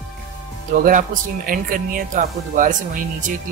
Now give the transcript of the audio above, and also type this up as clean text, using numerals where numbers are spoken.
तो अगर आपको स्ट्रीम एंड करनी है तो आपको दोबारा से वहीं नीचे।